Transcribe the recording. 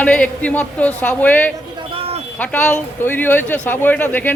একটি মাত্র সাবওয়ে খাটাল তৈরি হয়েছে। সাবওয়েটা দেখে।